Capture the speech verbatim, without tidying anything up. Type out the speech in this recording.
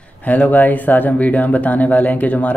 Hello guys, आज हम video में बताने वाले हैं कि जो हमारा।